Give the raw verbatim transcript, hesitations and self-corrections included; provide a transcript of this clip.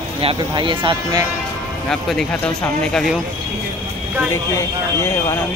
यहाँ पे भाई है साथ में, मैं आपको दिखाता हूँ सामने का व्यू। ये देखिए, ये है वाराणसी।